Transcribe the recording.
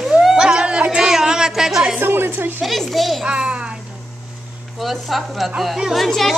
How does it feel? I'm gonna touch it. I don't want to touch it. What is this? I don't. Well, let's talk about that.